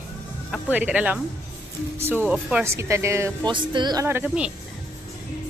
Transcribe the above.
Apa ada kat dalam? So of course kita ada poster. Alah, dah kemik.